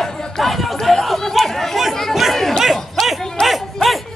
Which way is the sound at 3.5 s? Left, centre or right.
Centre.